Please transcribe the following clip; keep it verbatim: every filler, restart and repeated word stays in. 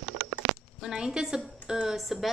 Înainte să, uh, să bea.